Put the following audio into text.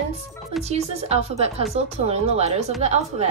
Let's use this alphabet puzzle to learn the letters of the alphabet.